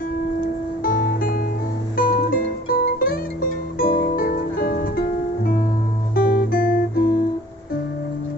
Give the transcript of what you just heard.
(no speech)